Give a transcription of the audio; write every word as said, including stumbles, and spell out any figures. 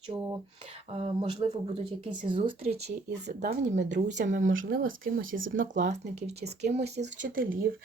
Що, можливо, будуть якісь зустрічі із давніми друзями, можливо, з кимось із однокласників чи з кимось із вчителів.